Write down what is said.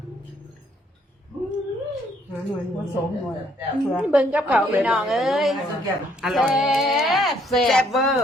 หาหน่วย สองหน่วย เบิ่งกับข้าวพี่น้องเอ้ย อร่อย แซ่บ แซ่บเวอร์